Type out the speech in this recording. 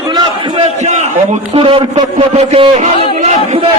গোলাপ শুভেচ্ছা। মোহাম্মদপুরের পক্ষ থেকে। লাল গোলাপ শুভেচ্ছা।